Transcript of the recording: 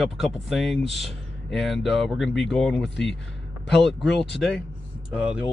Up a couple things, and we're going to be going with the pellet grill today, the old.